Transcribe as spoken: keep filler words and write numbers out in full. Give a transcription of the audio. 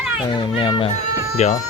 เออแมวแมวเดี๋ยว